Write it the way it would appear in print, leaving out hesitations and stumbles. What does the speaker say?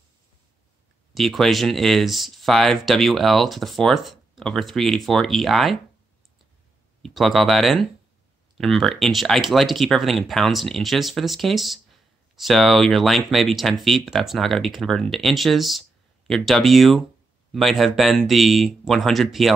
The equation is 5WL to the fourth over 384 EI. You plug all that in. Remember, inch. I like to keep everything in pounds and inches for this case. So your length may be 10 feet, but that's not going to be converted into inches. Your W might have been the 100 PL.